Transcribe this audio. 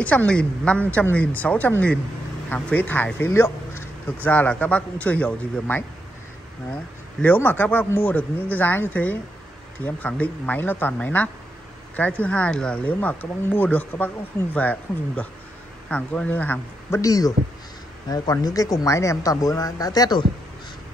Trăm nghìn, 500 nghìn, 600 nghìn, hàng phế thải, phế liệu. Thực ra là các bác cũng chưa hiểu gì về máy. Đấy. Nếu mà các bác mua được những cái giá như thế thì em khẳng định máy nó toàn máy nát. Cái thứ hai là nếu mà các bác mua được, các bác cũng không về, không dùng được, hàng coi như hàng vứt đi rồi. Đấy, còn những cái cùng máy này em toàn bộ đã test rồi.